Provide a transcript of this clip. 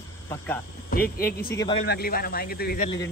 पक्का। एक एक इसी के बगल में अगली बार हम आएंगे तो इधर।